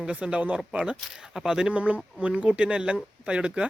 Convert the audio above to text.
Fungus ഉണ്ടാവുന്ന ഉറപ്പാണ്. അപ്പോൾ അതിന് നമ്മൾ മുൻകൂട്ടി തന്നെ എല്ലാം തയ്യാറെടുക്കുക.